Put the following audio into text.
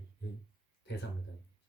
대사입니다.